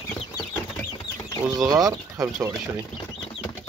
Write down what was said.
والصغار 25.